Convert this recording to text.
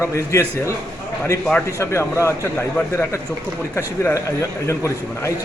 SDSL, তারই part হিসাবে আমরা হচ্ছে ড্রাইভারদের একটা চক্ষু পরীক্ষা শিবির আয়োজন করেছি, মানে আই.